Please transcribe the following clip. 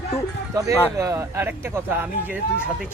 একটু। তবে আরেকটা কথা, আমি যেহেতু সাথে।